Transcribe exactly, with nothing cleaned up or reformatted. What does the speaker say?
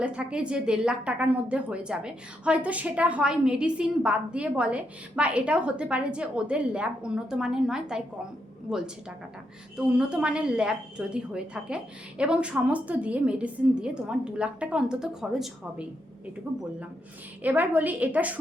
থাকে যে দেড় লাখ টাকার মধ্যে হয়ে যাবে, হয়তো সেটা হয় মেডিসিন বাদ দিয়ে বলে, বা এটাও হতে পারে যে ওদের ল্যাব উন্নত মানের নয়, তাই কম বলছে টাকাটা। তো উন্নত মানের ল্যাব যদি হয়ে থাকে এবং সমস্ত দিয়ে, মেডিসিন দিয়ে তোমার দু লাখ টাকা অন্তত খরচ হবেই, এটুকু বললাম। এবার বলি এটা।